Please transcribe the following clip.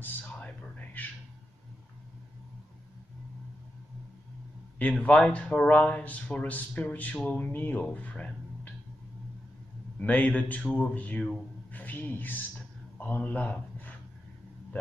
Hibernation. Invite her eyes for a spiritual meal, friend. May the two of you feast on love.